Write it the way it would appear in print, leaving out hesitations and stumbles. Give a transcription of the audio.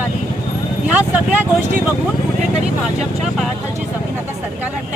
आली. ह्या सगळ्या गोष्टी बघून कुठेतरी भाजपच्या पायाखालची जमीन आता सरकारला.